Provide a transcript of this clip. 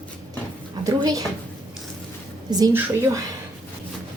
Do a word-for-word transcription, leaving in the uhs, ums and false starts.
А другий з іншою.